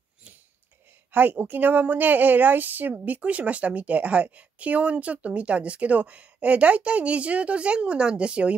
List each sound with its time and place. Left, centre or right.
1.1 s a woman's voice: right